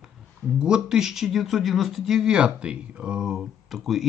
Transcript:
Год 1999. Такой.